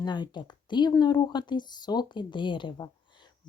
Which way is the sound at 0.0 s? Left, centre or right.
Centre.